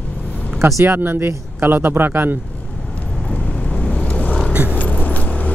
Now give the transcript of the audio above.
Kasihan nanti kalau tabrakan.